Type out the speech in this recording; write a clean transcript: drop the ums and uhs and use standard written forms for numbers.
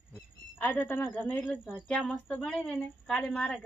આજે તમારા ઘરનું એટલું જ ચા મસ્ત બને છે ને, કાલે મારા.